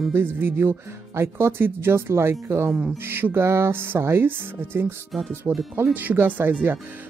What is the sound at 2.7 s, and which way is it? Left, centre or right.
Speech, centre.